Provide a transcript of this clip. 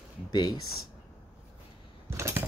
Base.